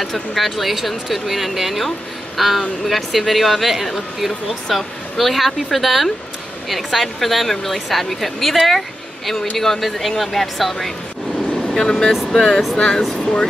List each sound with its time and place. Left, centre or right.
0.0 s speech: centre
11.8 s speech: centre